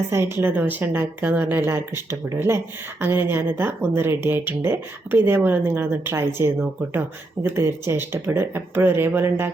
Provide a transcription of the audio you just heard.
ആയിട്ടുള്ള ദോശ ഉണ്ടാക്കുക എന്ന് പറഞ്ഞാൽ എല്ലാവർക്കും ഇഷ്ടപ്പെടും അല്ലേ? അങ്ങനെ ഞാനിതാ ഒന്ന് റെഡി ആയിട്ടുണ്ട്. അപ്പോൾ ഇതേപോലെ നിങ്ങളൊന്ന് ട്രൈ ചെയ്ത് നോക്കൂ കേട്ടോ. നിങ്ങൾക്ക് തീർച്ചയായും ഇഷ്ടപ്പെടും. എപ്പോഴും ഒരേപോലെ.